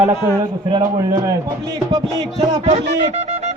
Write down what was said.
कळलं, दुसऱ्याला वळलं नाही. पब्लिक, पब्लिक, चला पब्लिक.